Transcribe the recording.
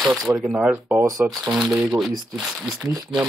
Originalbausatz von Lego ist nicht mehr.